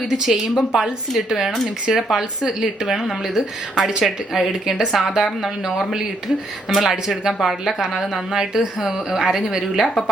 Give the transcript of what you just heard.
ഇത് ചെയ്യുമ്പം പൾസിലിട്ട് വേണം, മിക്സിയുടെ പൾസിലിട്ട് വേണം നമ്മളിത് അടിച്ചെടുക്കേണ്ടത്. സാധാരണ നമ്മൾ നോർമലി ഇട്ട് നമ്മൾ അടിച്ചെടുക്കാൻ പാടില്ല, കാരണം അത് നന്നായിട്ട് അരഞ്ഞു വരില്ല. അപ്പോൾ